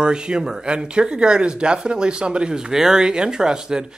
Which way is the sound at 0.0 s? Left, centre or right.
Right.